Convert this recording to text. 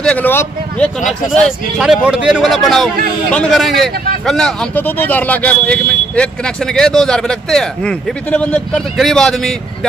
देख लो आप, ये कनेक्शन है सारे फोड़ दिए वाला बनाओ, बंद करेंगे कल ना। हम तो 2-2 हजार लग गए, एक कनेक्शन के 2000 रुपये लगते हैं। ये भी इतने बंदे कर, गरीब आदमी।